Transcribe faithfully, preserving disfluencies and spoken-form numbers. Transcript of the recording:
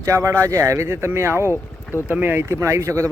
ચાવાડા જે હાઈવેથી તમે આવો તો તમે અહીંથી પણ આવી શકો છો.